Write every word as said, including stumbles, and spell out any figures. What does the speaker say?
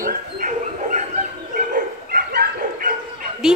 Di.